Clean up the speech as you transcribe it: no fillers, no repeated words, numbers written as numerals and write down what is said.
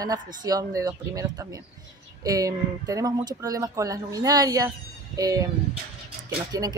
Fusión de dos primeros también. Tenemos muchos problemas con las luminarias, que nos tienen que